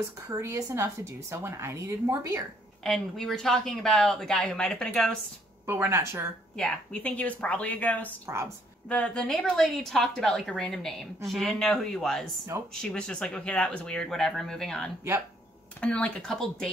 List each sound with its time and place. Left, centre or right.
0.3 s a woman's voice: right
2.8 s speech: centre
5.7 s a woman's voice: right
6.5 s speech: centre
12.5 s a woman's voice: right
12.8 s speech: centre